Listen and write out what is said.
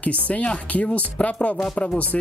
Aqui sem arquivos para provar para vocês.